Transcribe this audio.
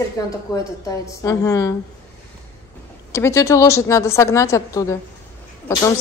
Он такой этот тает. Угу. Тебе тетю лошадь надо согнать оттуда. Потом.